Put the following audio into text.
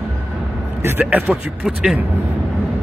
It's the effort you put in.